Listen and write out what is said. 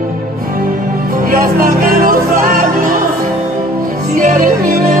Y hasta que los años cierren mi